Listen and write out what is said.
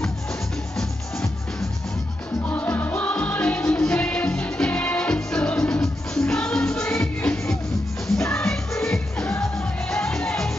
All I want is a chance to dance. So come with me, set me free.